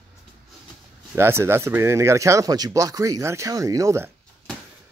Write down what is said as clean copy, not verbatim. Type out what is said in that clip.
That's it. That's the beginning. They got a counter punch. You block great. You got a counter. You know that.